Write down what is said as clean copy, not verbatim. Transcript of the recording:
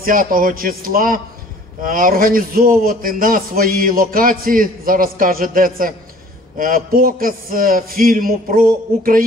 20 числа організовувати на своїй локації, зараз каже, де це, показ фільму про Україну.